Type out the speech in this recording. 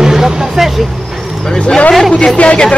Doctor Ferri. Unión Judicial que.